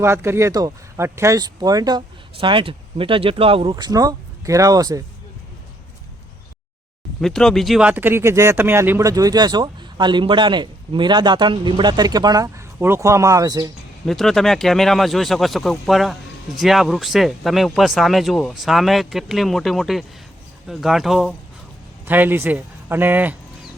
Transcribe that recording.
વાત કરીએ તો 28.60 મીટર જેટલો આ વૃક્ષનો ઘેરાવો છે. મિત્રો, બીજી વાત કરીએ કે જે તમે આ લીમડો જોઈ રહ્યા છો, આ લીમડાને મીરા દાતણ લીમડા તરીકે પણ ઓળખવામાં આવે છે. મિત્રો, તમે આ કેમેરામાં જોઈ શકો છો કે ઉપર જે આ વૃક્ષ છે, તમે ઉપર સામે જુઓ, સામે કેટલી મોટી મોટી ગાંઠો થયેલી છે અને.